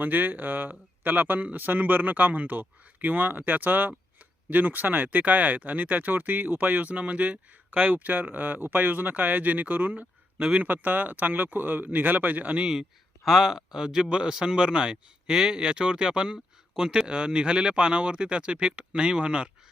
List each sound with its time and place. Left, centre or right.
0.0 s speech: right
12.5 s a man's voice: centre